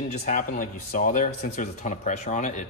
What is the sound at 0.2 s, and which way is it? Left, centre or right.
A man's voice, left.